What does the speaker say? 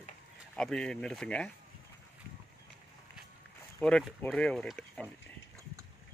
அப்படி நிறுத்துங்க. ஒரு எட்டு, ஒரே ஒரு எட்டு அப்படி.